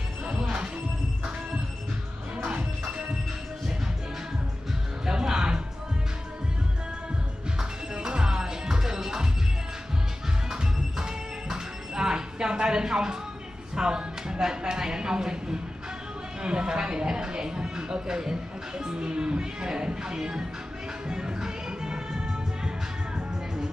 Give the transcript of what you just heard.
Đúng rồi. Đúng rồi. Để hai chị. Đúng rồi. Đúng rồi. Cái tường đó. Rồi, cho tay lên hông. Hông. Tay này lên hông đi. Ừ. Tay này để lên vậy thôi. Ok vậy. Ừ. Hay là lên hông vậy thôi.